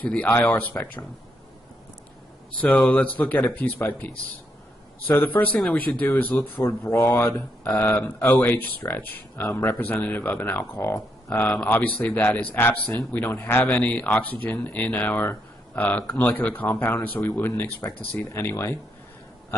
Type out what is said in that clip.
To the IR spectrum. So let's look at it piece by piece. So the first thing that we should do is look for broad OH stretch representative of an alcohol. Obviously that is absent. We don't have any oxygen in our molecular compound, and so we wouldn't expect to see it anyway.